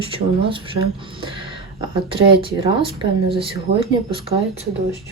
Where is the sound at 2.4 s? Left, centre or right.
Centre.